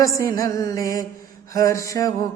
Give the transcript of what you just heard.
ಸೊಗಸಿನಲ್ಲೇ ಹರ್ಷವು.